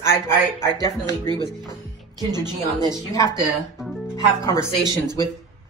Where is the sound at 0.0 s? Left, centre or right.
Centre.